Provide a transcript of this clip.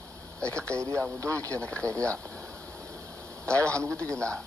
Ay ka qayliyaan waddooyinkeena ka qayliyaan. Taa waxaan ugu digaynaa.